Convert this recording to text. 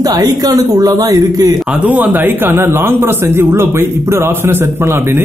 இந்த ஐகானுக்கு உள்ளதான் இருக்கு. அதுவும் அந்த ஐகானை லாங் பிரஸ் செஞ்சு உள்ள போய் இப்படி ஒரு ஆப்ஷனை செட் பண்ணலாம் அப்படின்னு.